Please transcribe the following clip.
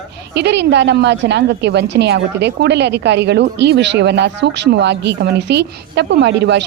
ಇದರಿಂದ ನಮ್ಮ ಜನಾಂಗಕ್ಕೆ ವಂಚನೆಯಾಗುತ್ತಿದೆ. ಕೂಡಲೇ ಅಧಿಕಾರಿಗಳು ಈ ವಿಷಯವನ್ನು ಸೂಕ್ಷ್ಮವಾಗಿ ಗಮನಿಸಿ ತಪ್ಪು ಮಾಡಿರುವ.